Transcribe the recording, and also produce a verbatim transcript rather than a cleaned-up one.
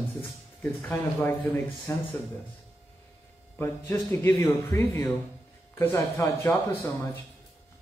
It's, it's kind of like to make sense of this. But just to give you a preview, because I've taught japa so much,